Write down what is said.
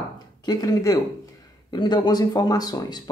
O que que ele me deu? Ele me deu algumas informações.